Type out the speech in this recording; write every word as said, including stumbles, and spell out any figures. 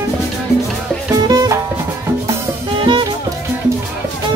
(no speech)